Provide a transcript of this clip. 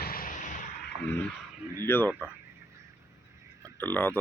വലിയ തോട്ടാ, മറ്റല്ലാത്ത.